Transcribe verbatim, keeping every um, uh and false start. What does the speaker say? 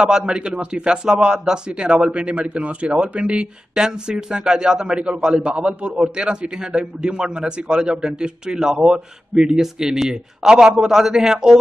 Faisalabad medical university Faisalabad, दस सीटें Rawalpindi medical university Rawalpindi, ten seats हैं कायदे आज़म मेडिकल कॉलेज बहावलपुर और तेरह सीटें हैं D Montmorency college of dentistry Lahore B D S के लिए। अब आपको बता देते हैं।